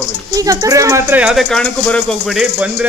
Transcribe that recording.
ಈಗ ಇಬ್ರೇ ಮಾತ್ರ ಯಾವ್ದೇ ಕಾರಣಕ್ಕೂ ಬರೋಕ್ ಹೋಗ್ಬೇಡಿ, ಬಂದ್ರೆ.